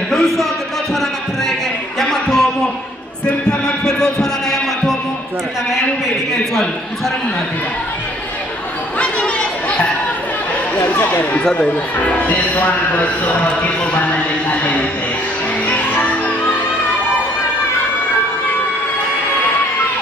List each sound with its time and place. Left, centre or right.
0.1 s a sound: centre
2.0 s a sound: centre
3.4 s music: centre
8.9 s chatter: left
11.1 s a man's voice: left
15.6 s music: left